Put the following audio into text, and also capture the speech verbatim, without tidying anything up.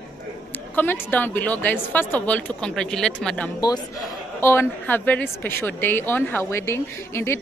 Comment down below, guys. First of all, to congratulate Madam Boss on her very special day, on her wedding. Indeed.